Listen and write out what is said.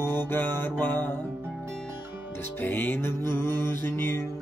Oh God, why this pain of losing you?